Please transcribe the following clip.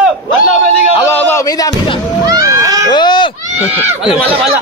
అగో అగో మీద మీద.